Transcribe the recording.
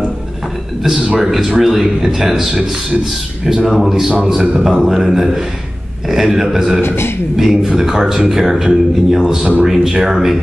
This is where it gets really intense. Here's another one of these songs about Lennon that ended up as a being for the cartoon character in Yellow Submarine, Jeremy.